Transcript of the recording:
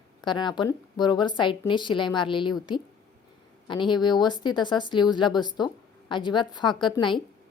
कारण आपण बरोबर साईडने शिलाई मारलेली होती. आणि हे व्यवस्थित असा स्लीव्जला बसतो, अजिबात फाकत नाही.